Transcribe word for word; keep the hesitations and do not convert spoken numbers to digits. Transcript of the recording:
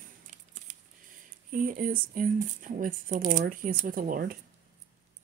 He is in with the Lord. He is with the Lord.